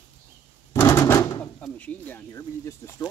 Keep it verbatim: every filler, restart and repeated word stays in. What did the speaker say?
A, a machine down here, but you just destroy.